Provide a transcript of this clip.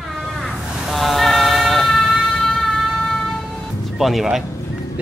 Bye. It's funny, right?